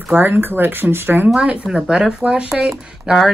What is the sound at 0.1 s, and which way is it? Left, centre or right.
Speech, right.